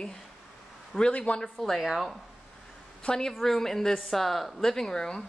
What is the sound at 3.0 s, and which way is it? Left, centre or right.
A woman's voice, centre.